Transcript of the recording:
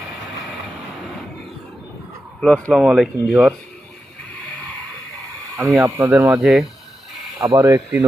Hello, আসসালামু আলাইকুম viewers, আমি আপনাদের মাঝে আবারও একটি।